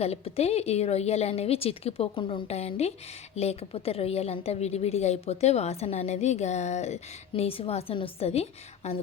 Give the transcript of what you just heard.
కలిపితే ఈ రొయ్యలు అనేవి చితికిపోకుండా ఉంటాయండి. లేకపోతే రొయ్యలంతా విడివిడిగా అయిపోతే వాసన అనేది నీసు వాసన వస్తుంది.